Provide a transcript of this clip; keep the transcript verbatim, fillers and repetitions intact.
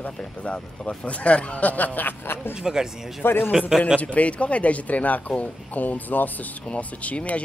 Vai pegar pesado? Agora falando sério. Não, não, não. Devagarzinho. Eu já Faremos o treino de peito. Qual é a ideia de treinar com, com os nossos, com o nosso time? A